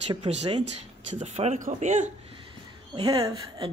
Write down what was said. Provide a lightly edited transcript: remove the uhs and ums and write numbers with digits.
To present to the photocopier, we have a